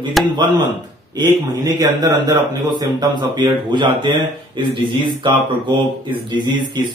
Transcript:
With in 1 month, एक महीने के अंदर अंदर अपने को सिम्टम्स अपीयर हो जाते हैं। इस डिजीज का प्रकोप, इस डिजीज की।